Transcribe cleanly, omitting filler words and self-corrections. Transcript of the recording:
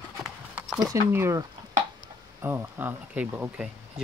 What's in your... Oh, a cable, okay.